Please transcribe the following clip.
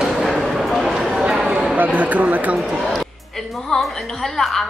بعد هكرونا account ي. المهم انه هلا عم.